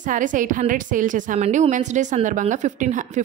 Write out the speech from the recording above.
Saris 800 sale చేసామండి. Women's day సందర్భంగా 15.